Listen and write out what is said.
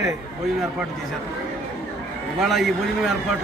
భోజనం ఏర్పాటు చేశారు. ఇవాళ ఈ భోజనం ఏర్పాటు.